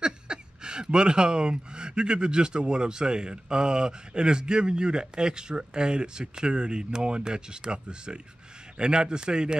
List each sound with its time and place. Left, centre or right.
0.0 s speech: right